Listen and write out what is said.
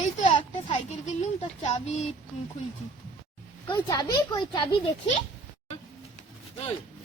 এই তো একটা সাইকেল কিনলুম, তার চাবি খুলছি। কই চাবি, কই চাবি দেখি।